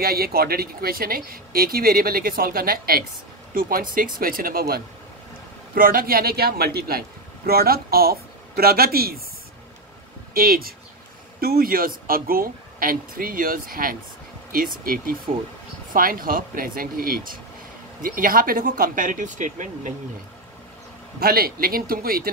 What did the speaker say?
ये quadratic equation है, एक ही वेरिएबल लेके सॉल्व करना है, x। 2.6 question number 1। Product यानी क्या, multiply. Product of Pragati's age 2 years ago and 3 years hence is 84। Find her present age. यहाँ पे देखो कंपैरेटिव स्टेटमेंट नहीं है भले, लेकिन तुमको इतना।